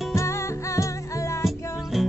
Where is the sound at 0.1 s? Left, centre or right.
Left.